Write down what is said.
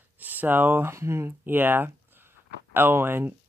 So, yeah. Oh, and